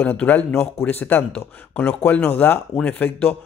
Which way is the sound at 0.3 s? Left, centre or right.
Left.